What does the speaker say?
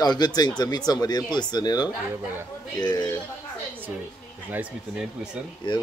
A good thing to meet somebody in person, you know? Yeah, brother. Yeah. So it's nice meeting you in person. Yeah.